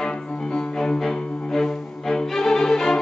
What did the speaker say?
(no speech)